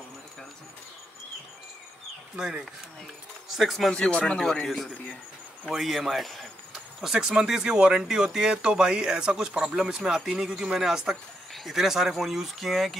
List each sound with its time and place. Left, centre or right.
2.3 s speech: centre
3.5 s speech: centre
3.9 s speech: centre
5.7 s speech: centre
7.0 s speech: centre